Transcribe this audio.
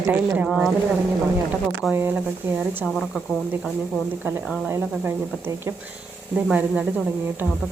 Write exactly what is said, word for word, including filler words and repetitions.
ഇന്ന് രാവിലെ തുടങ്ങിയ പണിയാട്ട. കൊക്കോയിലൊക്കെ കയറി ചവറൊക്കെ കോന്തി കളഞ്ഞ് കോന്തി കല കളയലൊക്കെ കഴിഞ്ഞപ്പോഴത്തേക്കും ഇത് മരുന്നടി തുടങ്ങി കേട്ടോ. അപ്പോൾ.